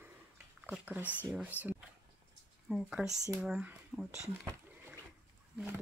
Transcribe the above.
Как красиво все. О, красиво очень.